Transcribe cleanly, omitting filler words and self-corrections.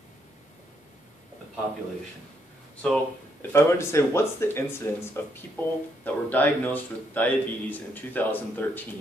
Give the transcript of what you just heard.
The population. So if I wanted to say what's the incidence of people that were diagnosed with diabetes in 2013,